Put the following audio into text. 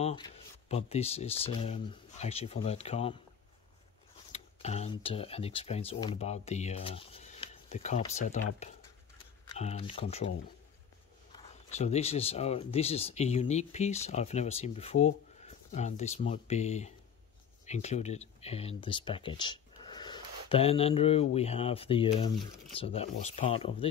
But this is actually for that car, and explains all about the carb setup and control. So this is a unique piece I've never seen before, and this might be included in this package. Then, Andrew, we have the so that was part of this.